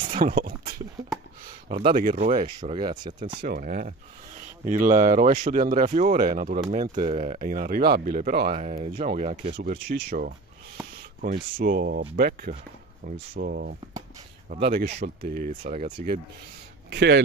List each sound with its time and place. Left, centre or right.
0.0 s a sound: right
1.7 s speech: right
3.4 s speech: right
9.6 s speech: right
11.5 s speech: right
16.9 s speech: right